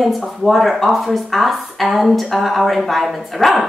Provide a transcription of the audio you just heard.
Of water offers us and our environments around.